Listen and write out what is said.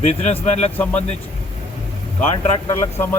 Business మ్యాన్లకు సంబంధించి, కాంట్రాక్టర్లకు సంబంధించి.